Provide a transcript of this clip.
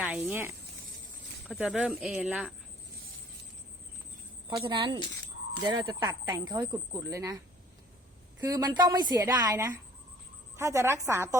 ๆเงี้ย เขาจะเริ่มเอ็นละ เพราะฉะนั้นเดี๋ยวเราจะตัดแต่งเขาให้กุดๆเลยนะ คือมันต้องไม่เสียดายนะ ถ้าจะรักษาต้น